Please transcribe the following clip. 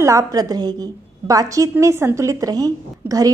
लाभप्रद रहेगी। बातचीत में संतुलित रहें। घरेलू।